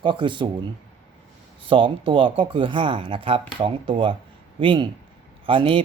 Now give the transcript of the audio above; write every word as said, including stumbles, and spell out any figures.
ก็คือ ศูนย์ สอง ตัวก็คือ ห้า นะครับ สอง ตัววิ่ง อันนี้